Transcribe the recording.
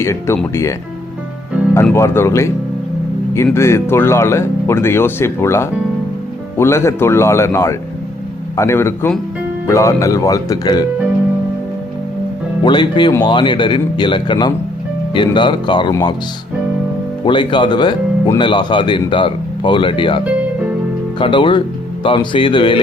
8 முடிய. அன்பார்ந்தவர்களே, இன்று தொழிலாளர் புனித யோசேப்பு விழா, உலக தொழிலாளர் நாள். அனைவருக்கும் விழா நல்வாழ்த்துக்கள். உழைப்பே மானிடரின் இலக்கணம் என்றார் கார்ல் மார்க்ஸ். உழைக்காதவ உண்ணலாகாது என்றார் பவுலடியார். கடவுள் தாம் செய்த வேலை.